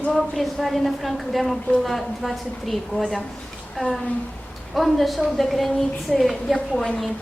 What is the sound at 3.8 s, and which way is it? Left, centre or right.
Speech, left.